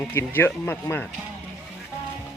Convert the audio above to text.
กินเยอะมากๆ